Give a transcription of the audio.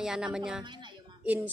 Ya namanya.